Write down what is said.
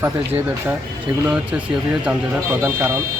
যে ব্যবসা, সেগুলো হচ্ছে সি অফিসের যানজটের প্রধান কারণ।